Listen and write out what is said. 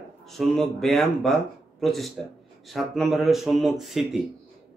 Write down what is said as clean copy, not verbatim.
সম্যক ব্যায়াম বা প্রচেষ্টা। 7 নম্বর হলো সম্যক স্মৃতি।